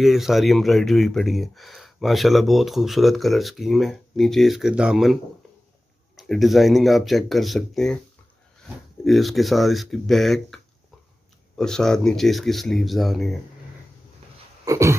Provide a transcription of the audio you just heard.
ये सारी एम्ब्रॉयडरी हुई पड़ी है। माशाल्लाह बहुत खूबसूरत कलर स्कीम है। नीचे इसके दामन डिज़ाइनिंग आप चेक कर सकते हैं। ये उसके साथ इसकी बैक और साथ नीचे इसकी स्लीव्स आ रही हैं।